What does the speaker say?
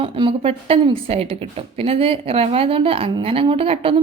നമുക്ക് പെട്ടെന്ന് മിക്സായിട്ട് കിട്ടും. പിന്നെ അത് റവ ആയതുകൊണ്ട് അങ്ങനെ അങ്ങോട്ട് കട്ടൊന്നും.